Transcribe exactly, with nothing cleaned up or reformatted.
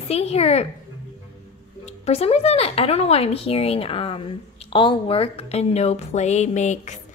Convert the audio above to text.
Seeing here, for some reason, I don't know why I'm hearing um, all work and no play makes